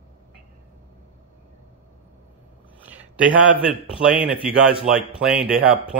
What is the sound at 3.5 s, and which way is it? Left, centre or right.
Speech, centre.